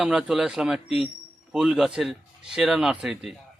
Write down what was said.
আমরা চলে আসলাম একটি ফুল গাছের সেরা নার্সারিতে।